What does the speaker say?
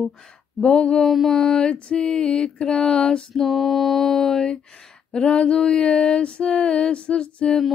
Bogomajci krasnoj, raduje se srce.